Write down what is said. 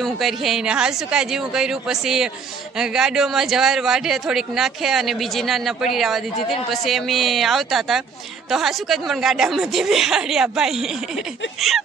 કરીએ એને હાસુકા જેવું કર્યું. પછી ગાડોમાં જવાર વાઢે, થોડીક નાખે અને બીજી નાના પડી રહેવા દીધી હતી ને પછી એમ આવતા હતા તો હાસુકા જ મને ગાડામાં નથી બેહાડ્યા ભાઈ.